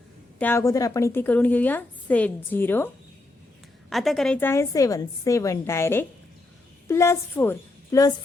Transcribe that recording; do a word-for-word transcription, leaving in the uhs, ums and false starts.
त्या अगोदर आपण इथे करून घेऊया सेट झिरो. आता करायचं आहे seven. Seven direct plus four plus.